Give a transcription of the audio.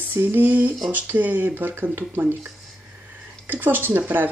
Или още е бъркан тупманик. Какво ще направя?